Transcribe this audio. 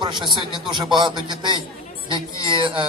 Що сьогодні дуже багато дітей, які